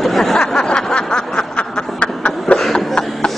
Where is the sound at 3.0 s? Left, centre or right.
Left.